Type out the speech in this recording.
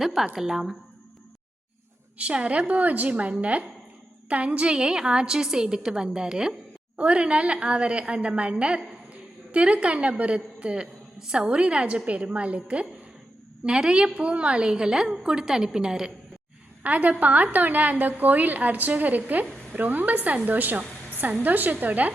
பார்க்கலாம். சரபோஜி மன்னர் தஞ்சையை ஆட்சி செய்துட்டு வந்தார். ஒரு நாள் அவர் அந்த மன்னர் திருக்கண்ணபுரத்து சௌரிராஜ பெருமாளுக்கு நிறைய பூ மாலைகளை கொடுத்து அனுப்பினார். அதை பார்த்தோன்னே அந்த கோயில் அர்ச்சகருக்கு ரொம்ப சந்தோஷத்தோட.